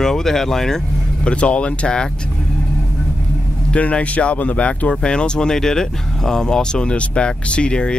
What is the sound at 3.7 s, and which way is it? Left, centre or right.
Speech, left.